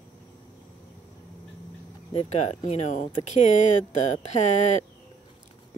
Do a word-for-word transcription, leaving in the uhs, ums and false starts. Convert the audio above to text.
They've got, you know, the kid, the pet,